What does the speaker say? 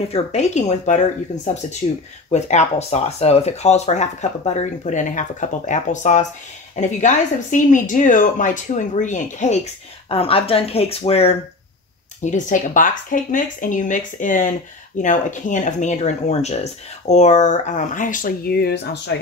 If you're baking with butter, you can substitute with applesauce. So if it calls for half a cup of butter, you can put in a half a cup of applesauce. And if you guys have seen me do my 2 ingredient cakes, I've done cakes where you just take a box cake mix and you mix in, you know, a can of mandarin oranges, or I actually use, I'll show you.